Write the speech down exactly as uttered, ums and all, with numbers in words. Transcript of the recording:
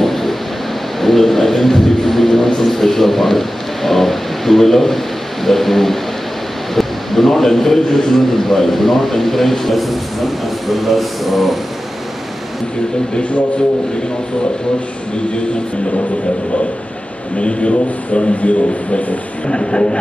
Also. I think you should be given some special award, uh, two-wheeler that you do not encourage your children to drive, do not encourage license them as well as uh, they should also, they can also approach D G H and the roads of Hyderabad. Many heroes turn zeros by such.